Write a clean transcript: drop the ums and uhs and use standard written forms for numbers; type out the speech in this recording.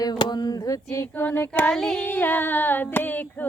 বন্ধু চিকন কালিয়া দেখো।